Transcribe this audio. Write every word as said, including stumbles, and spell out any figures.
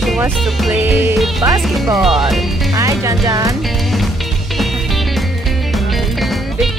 He wants to play basketball. Hi, John John. Big.